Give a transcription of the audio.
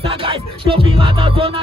Sagaz, que eu vim lá da zona.